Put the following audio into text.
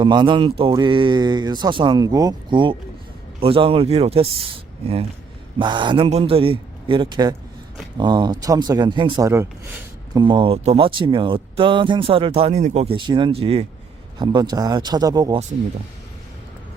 많은 또 우리 사상구 구의장을 비롯해서 많은 분들이 이렇게 참석한 행사를 뭐 또 마치면 어떤 행사를 다니고 계시는지 한번 잘 찾아보고 왔습니다.